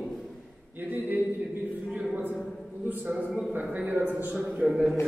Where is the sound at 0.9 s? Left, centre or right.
Right.